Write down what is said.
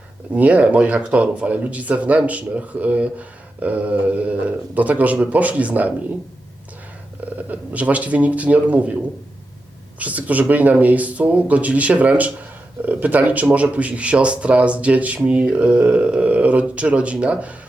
Nie moich aktorów, ale ludzi zewnętrznych do tego, żeby poszli z nami, że właściwie nikt nie odmówił. Wszyscy, którzy byli na miejscu, godzili się, wręcz pytali, czy może pójść ich siostra z dziećmi, czy rodzina.